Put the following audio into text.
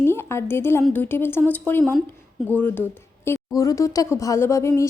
আর দিয়ে দিলাম 2 টেবিল চামচ পরিমাণ গরু দুধ। এই গরু দুধটা খুব ভালোভাবে।